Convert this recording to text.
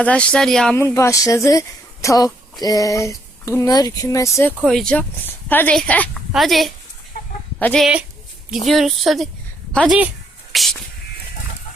Arkadaşlar, yağmur başladı. Tavuk bunları kümese koyacağım. Hadi heh, hadi. Hadi gidiyoruz hadi. Hadi. Kışt.